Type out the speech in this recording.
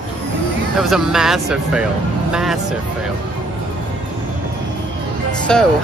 That was a massive fail. Massive fail. So,